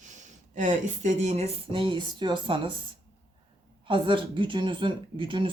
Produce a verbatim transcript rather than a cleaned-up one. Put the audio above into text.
E, istediğiniz neyi istiyorsanız hazır gücünüzün gücünüz.